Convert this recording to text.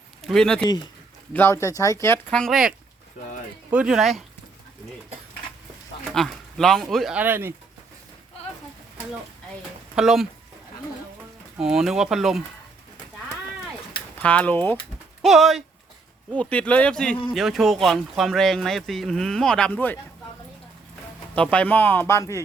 วินาทีเราจะใช้แก๊สครั้งแรก ใช่ ปืนอยู่ไหน อยู่นี่ อ่ะ ลองอุ้ยอะไรนี่ ฮัลโหลไอ พัดลม อ๋อ นึกว่าพัดลม ได้ พาโหล เฮ้ยอู้ติดเลย FC เดี๋ยวโชว์ก่อนความแรงนะ FC อื้อหือหม้อดำด้วย ต่อไปหม้อบ้านพี่